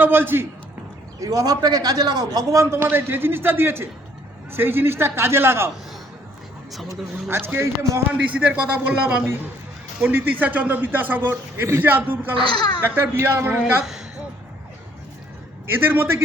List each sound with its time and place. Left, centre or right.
0.0 s a man's voice: right
1.2 s a man's voice: right
2.6 s a man's voice: right
7.3 s a man's voice: right
8.1 s a man's voice: centre
10.4 s a man's voice: right
12.4 s speech: left
12.8 s a man's voice: right
15.6 s a man's voice: right